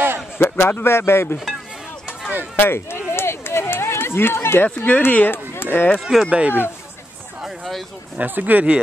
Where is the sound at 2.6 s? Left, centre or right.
Left.